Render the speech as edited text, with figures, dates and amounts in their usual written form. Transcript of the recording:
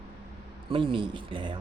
ไม่มีอีกแล้ว